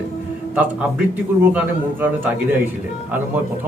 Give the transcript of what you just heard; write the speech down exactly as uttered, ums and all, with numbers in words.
তাত আবৃত্তি কৰিবৰ কাৰণে মোৰ কাৰণে তাগিদা আহিছিলে আৰু মই প্ৰথম।